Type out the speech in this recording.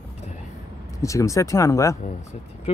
지금 세팅하는 거야? 응, 세팅.